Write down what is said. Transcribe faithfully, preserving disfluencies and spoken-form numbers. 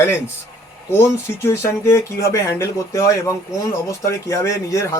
Balance, কোন সিচুয়েশানকে কীভাবে handle করতে হয় এবং কোন অবস্থাকে কীভাবে নিজের হাত।